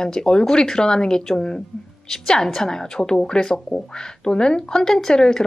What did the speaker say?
이제 얼굴이 드러나는 게 좀 쉽지 않잖아요. 저도 그랬었고, 또는 컨텐츠를